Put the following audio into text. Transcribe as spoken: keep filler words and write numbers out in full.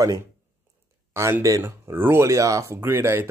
And then roll it off, grade it.